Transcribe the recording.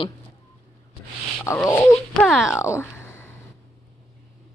Our old pal.